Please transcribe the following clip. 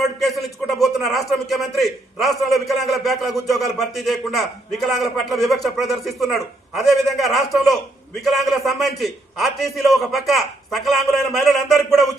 Notification ఇచ్చుకుంటూ పోతున్న రాష్ట్ర ముఖ్యమంత్రి రాష్ట్రంలో వికలాంగుల బ్యాక్లాగ్ ఉద్యోగాలు భర్తీ చేయకుండా వికలాంగుల పట్ల వివక్ష ప్రదర్శిస్తున్నాడు. అదేవిధంగా రాష్ట్రంలో వికలాంగులకు సంబంధించి ఆర్టీసీలో ఒక పక్క సకలాంగులైన మహిళలందరికీ కూడా